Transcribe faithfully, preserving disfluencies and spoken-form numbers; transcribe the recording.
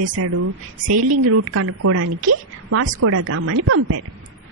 చేశాడు? Sailing route కనుక్కోవడానికి Vasco da గామాని పంపాడు.